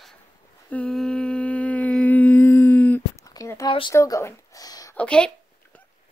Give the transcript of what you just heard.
Okay, the power's still going. Okay.